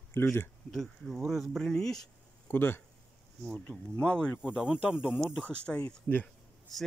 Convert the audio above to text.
Люди. Да разбрелись. Куда? Вот, мало ли куда. Вон там дом отдыха стоит. Где?